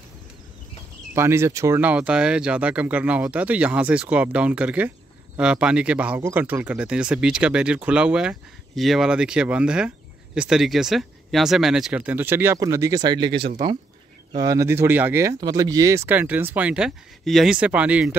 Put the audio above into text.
पानी जब छोड़ना होता है, ज़्यादा कम करना होता है, तो यहाँ से इसको अप डाउन करके पानी के बहाव को कंट्रोल कर लेते हैं। जैसे बीच का बैरियर खुला हुआ है, ये वाला देखिए बंद है, इस तरीके से यहाँ से मैनेज करते हैं। तो चलिए आपको नदी के साइड लेके चलता हूँ। नदी थोड़ी आगे है, तो मतलब ये इसका एंट्रेंस पॉइंट है, यहीं से पानी इंटर।